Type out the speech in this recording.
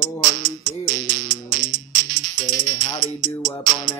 Hungry feel. Say howdy do up on that.